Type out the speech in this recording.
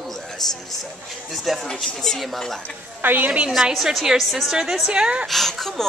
I see. So this is definitely what you can see in my locker. Are you going to be nicer to your sister this year? Oh, come on.